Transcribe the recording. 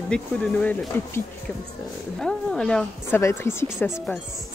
Déco de Noël épique comme ça. Ah là, ça va être ici que ça se passe.